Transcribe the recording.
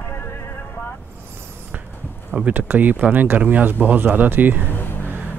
अभी तक का ये प्लान है। गर्मी आज बहुत ज़्यादा थी।